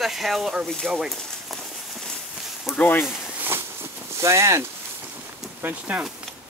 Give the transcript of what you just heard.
The hell are we going? We're going Cayenne, French town.